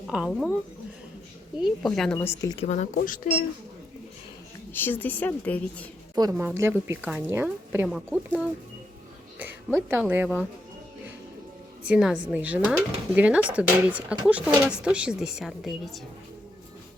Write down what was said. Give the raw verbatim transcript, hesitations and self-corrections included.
Алмо. І поглянемо, скільки вона коштує. шістдесят дев'ять. Форма для випікання прямокутна, металева. Ціна знижена дев'яносто дев'ять, а коштувала сто шістдесят дев'ять.